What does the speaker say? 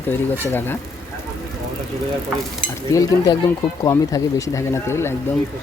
তৈরি করছে কাকা। আর তেল কিন্তু একদম খুব কমই থাকে, বেশি থাকে না তেল একদম।